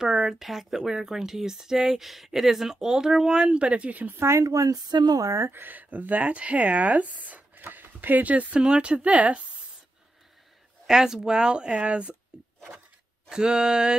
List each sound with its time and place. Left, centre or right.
0.0 s speech: centre; by 4.2 s right
4.2 s speech: right
5.4 s speech: right
10.9 s speech: centre
13.3 s speech: centre